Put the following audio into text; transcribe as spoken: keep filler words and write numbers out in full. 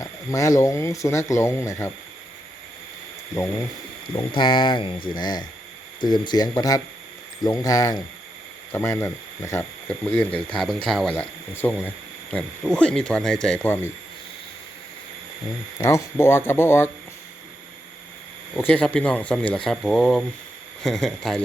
หมาหลงสุนัขหลงนะครับ หลงหลงทางสินะ ตื่นเสียงประทัดหลงทาง ประมาณนั้นนะครับกับมืออื่นก็ทาเบิ่งข่าวอ่ะละส่งนะนั่นโอ้ยมีถอนหายใจพร้อมอีก เอาบ่ออกกับบ่ออก โอเคครับพี่น้องส่ำนี้แหละครับผม ถ่าย